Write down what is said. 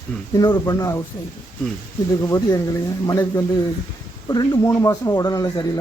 இன்னொரு பொண்ணு house wife. இருக்கும்போது எங்களுக்கு என் மனைவிக்கு வந்து ஒரு 2-3 மாதமாக உடல்நிலை சரியில்லை.